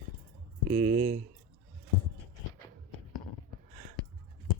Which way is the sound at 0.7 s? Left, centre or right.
Right.